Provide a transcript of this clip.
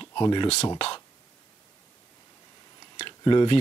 En est le centre. Le